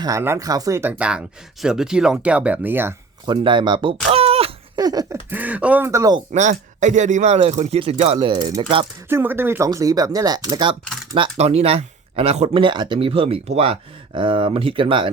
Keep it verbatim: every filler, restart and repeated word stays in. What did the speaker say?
หารร้านคาเฟ่ต่างๆ เสิร์ฟด้วยที่รองแก้วแบบนี้อ่ะคนได้มาปุ๊บอ้า โอ้มันตลกนะ ไอเดียดีมากเลยคนคิดสุดยอดเลยนะครับ ซึ่งมันก็จะมี สอง สีแบบนี้แหละนะครับณตอนนี้นะ อนาคตไม่แน่อาจจะมีเพิ่มอีกเพราะว่าเออมันฮิตกันมาก.